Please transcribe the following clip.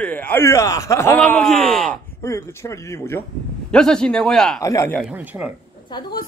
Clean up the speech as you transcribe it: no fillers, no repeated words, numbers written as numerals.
아유야. 어마무기. 형님 그 채널 이름이 뭐죠? 6시 내 고향. 아니야, 형님 채널. 자두고.